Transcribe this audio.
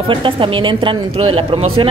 Ofertas también entran dentro de la promoción.